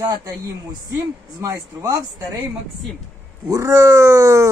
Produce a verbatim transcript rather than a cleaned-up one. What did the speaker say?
Та їм усім змайстрував старий Максим. Ура!